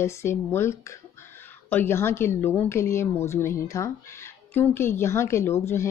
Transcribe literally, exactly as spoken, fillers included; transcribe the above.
से मुल्क और यहाँ के लोगों के लिए मौज़ूँ नहीं था, क्योंकि यहाँ के लोग जो हैं।